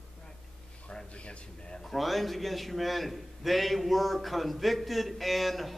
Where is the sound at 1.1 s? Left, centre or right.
Left.